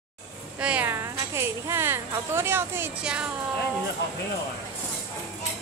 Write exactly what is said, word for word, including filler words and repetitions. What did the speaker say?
对呀，它可以，你看好多料可以加哦。哎，你的好朋友哎。